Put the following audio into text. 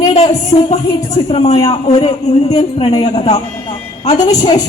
പിന്നീട് super hit ചിത്രമായ ഒരു ഇന്ത്യൻ പ്രണയകഥ. അതിനുശേഷം.